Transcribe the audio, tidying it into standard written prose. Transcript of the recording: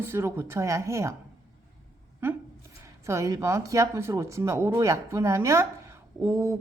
분수로 고쳐야 해요. 응? 그래서 1번 기하분수로 고치면 5로 약분하면 5.